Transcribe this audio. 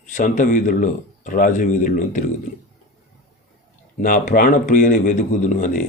సంత వీధుల్లో రాజవీధుల్లో తిరుగుదును, నా ప్రాణప్రియుని వెదుకుదును అని.